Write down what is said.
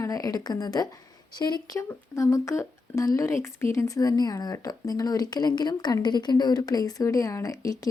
എടുക്കുന്നത്. ശരിക്കും നമുക്ക് നല്ലൊരു എക്സ്പീരിയൻസ് തന്നെയാണ് കേട്ടോ. നിങ്ങൾ ഒരിക്കലെങ്കിലും കണ്ടിരിക്കേണ്ട ഒരു പ്ലേസ് കൂടിയാണ് ഈ.